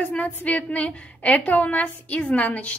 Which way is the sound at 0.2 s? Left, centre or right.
Left.